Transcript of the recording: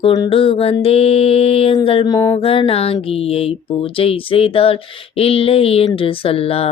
கொண்டு வந்தே எங்கள் மோகனாங்கியை பூஜை செய்தால் இல்லை என்று.